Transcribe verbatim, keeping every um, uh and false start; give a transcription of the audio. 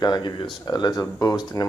Gonna give you a little boost in the